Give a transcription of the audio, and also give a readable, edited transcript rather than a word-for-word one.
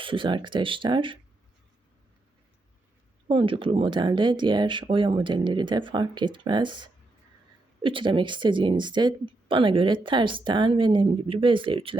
Arkadaşlar. Boncuklu modelde diğer oya modelleri de fark etmez. Ütülemek istediğinizde bana göre tersten ve nemli bir bezle ütüle.